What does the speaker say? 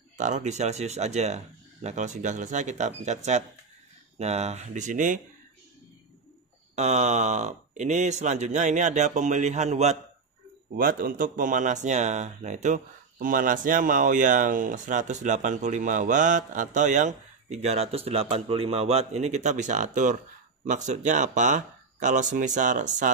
Taruh di Celsius aja. Nah, kalau sudah selesai kita pencet set. Nah, di sini ini selanjutnya ini ada pemilihan watt untuk pemanasnya. Nah, itu pemanasnya mau yang 185 watt atau yang 385 watt, ini kita bisa atur. Maksudnya apa? Kalau semisal